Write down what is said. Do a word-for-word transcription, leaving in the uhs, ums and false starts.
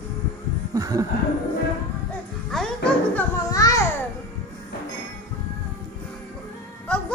Ayo kan bisa mengair.